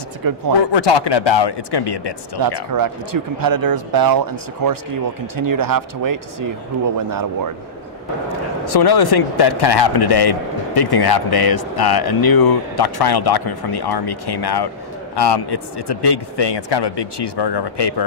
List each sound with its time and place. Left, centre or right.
0.2 s speech: right
0.7 s speech: left
2.4 s speech: right
8.7 s a man's voice: left